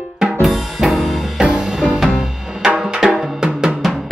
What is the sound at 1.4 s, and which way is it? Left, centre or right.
Music, centre.